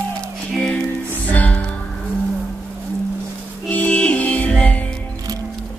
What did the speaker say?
天色已累。